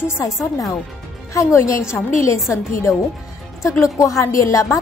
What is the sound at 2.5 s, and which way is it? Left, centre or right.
A woman's voice, left.